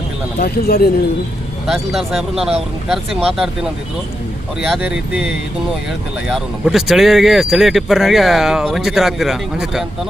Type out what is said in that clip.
ಇಲ್ಲ ನಮಗೆ. ತಹಶೀಲ್ದಾರ್ ಏನು ಹೇಳಿದ್ರು? ತಹಸೀಲ್ದಾರ್ ಸಾಹೇಬರು ನಾನು ಅವ್ರನ್ನ ಕರೆಸಿ ಮಾತಾಡ್ತೀನಿ ಅಂದಿದ್ರು. ಅವ್ರು ಯಾವುದೇ ರೀತಿ ಇದನ್ನು ಹೇಳ್ತಿಲ್ಲ ಯಾರು ನಮ್ಗೆ. ಒಟ್ಟು ಸ್ಥಳೀಯರಿಗೆ, ಸ್ಥಳೀಯ ಟಿಪ್ಪರ್ನರಿಗೆ ವಂಚಿತರಾಗ್ತೀರಾ, ವಂಚಿತ. ಅಂತಾನು.